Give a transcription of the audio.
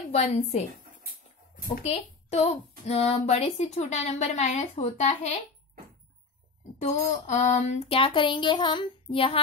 1 से। ओके, तो बड़े से छोटा नंबर माइनस होता है, तो क्या करेंगे हम यहाँ।